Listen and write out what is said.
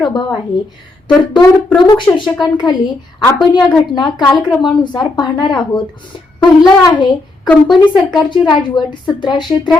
प्रभाव आहे. तर दोन प्रमुख शीर्षकांखाली आपण या घटना कालक्रमानुसार पाहणार आहोत. पहिलं आहे कंपनी सरकारची राजवट 1773.